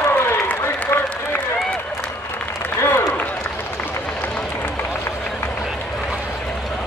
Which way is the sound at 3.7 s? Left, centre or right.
Left.